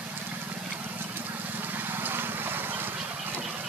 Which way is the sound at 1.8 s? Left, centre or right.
Right.